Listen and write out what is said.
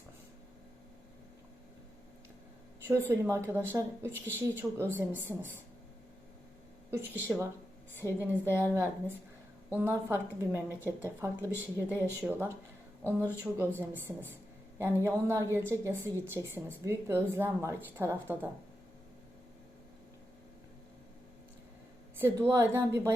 Şöyle söyleyeyim arkadaşlar, 3 kişiyi çok özlemişsiniz. 3 kişi var. Sevdiğiniz, değer verdiniz. Onlar farklı bir memlekette, farklı bir şehirde yaşıyorlar. Onları çok özlemişsiniz. Yani ya onlar gelecek ya siz gideceksiniz. Büyük bir özlem var iki tarafta da. Size dua eden bir bayan.